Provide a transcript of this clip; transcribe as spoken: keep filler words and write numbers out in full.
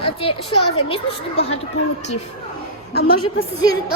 А ти що, замітно, що тут багато павуків? А може, пасажири?